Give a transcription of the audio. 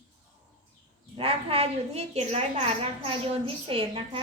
ราคาอยู่ที่700 บาท ราคาโยนพิเศษนะคะ